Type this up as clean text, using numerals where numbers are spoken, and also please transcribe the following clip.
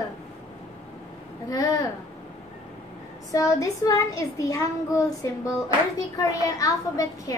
R. So this one is the Hangeul symbol or the Korean alphabet.